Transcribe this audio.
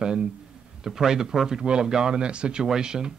And to pray the perfect will of God in that situation.